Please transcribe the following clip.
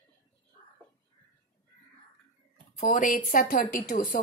4 8s are 32. So